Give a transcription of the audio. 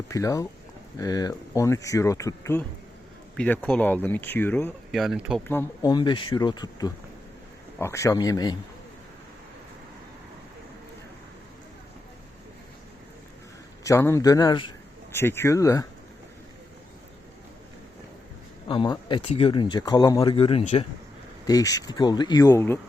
Pilav 13 euro tuttu. Bir de kola aldım 2 euro. Yani toplam 15 euro tuttu akşam yemeği. Canım döner çekiyordu da ama eti görünce, kalamarı görünce değişiklik oldu, iyi oldu.